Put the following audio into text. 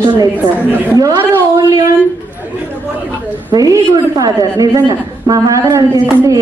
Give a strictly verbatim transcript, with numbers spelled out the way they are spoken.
లేదు sir. You are the only one very good father. నిజంగా మా ఫాదర్ అది చేసింటే.